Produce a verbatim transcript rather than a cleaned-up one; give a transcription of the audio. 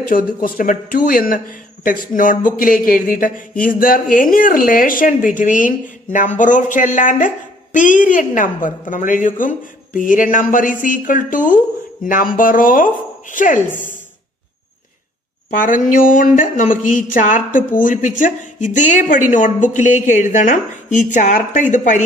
Question number two എന്ന് text നോട്ട്ബുക്കിലേക്ക് എഴുതിയിട്ട് is there any relation between number of shell and period number? അപ്പൊ നമ്മൾ എഴുതി വെക്കും period number is equal to number of shells. പറഞ്ഞുകൊണ്ട് നമുക്ക് ഈ ചാർട്ട് പൂരിപ്പിച്ച് ഇതേപടി നോട്ട്ബുക്കിലേക്ക് എഴുതണം. ഈ ചാർട്ട് ഇത് പരി.